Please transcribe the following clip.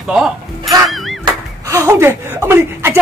ပေါ့။ ဟာဟုတ်တယ်အမလေးအ